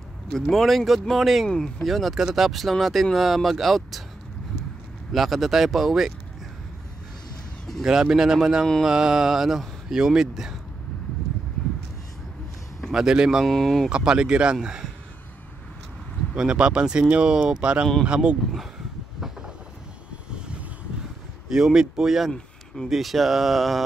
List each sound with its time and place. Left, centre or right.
0.3 s speech: centre
5.1 s speech: centre
7.8 s speech: centre
12.8 s speech: centre
13.5 s speech: centre
13.8 s speech: centre
16.3 s speech: centre
19.1 s train: centre
21.5 s speech: centre